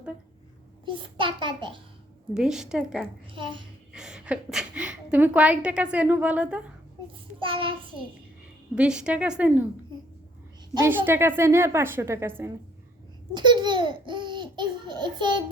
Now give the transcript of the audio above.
20 টাকা দে। 20 টাকা? হ্যাঁ। তুমি কয়েক টাকা চেনো বলো তো? 20 টাকা। 20 টাকা চেনো? 20 টাকা চেনে আর 500 টাকা চেনে।